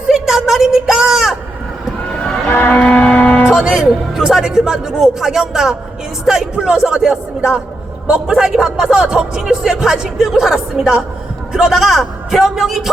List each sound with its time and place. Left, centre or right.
0.1 s a sound: centre
2.5 s music: left
3.5 s music: centre
4.3 s a man's voice: centre